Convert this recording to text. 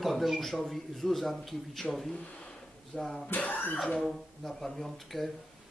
Tadeuszowi Zuzankiewiczowi za udział na pamiątkę.